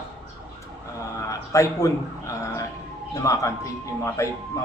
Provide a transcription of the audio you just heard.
Typhoon na mga country, yung mga